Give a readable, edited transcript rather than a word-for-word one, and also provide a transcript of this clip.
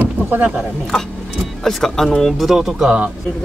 ここだからね。あ、あれですか、ぶどうとか。